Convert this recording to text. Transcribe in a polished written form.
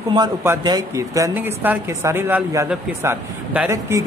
कुमार उपाध्याय की trending star Khesari Lal Yadav के साथ डायरेक्ट की।